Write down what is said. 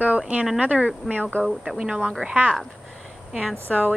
Goat and another male goat that we no longer have. And so